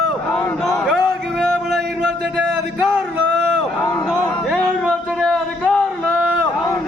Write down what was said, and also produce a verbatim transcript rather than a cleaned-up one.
Yogi Vemana university అధికారులు, university అధికారులు.